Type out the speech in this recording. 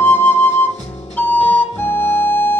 (no speech)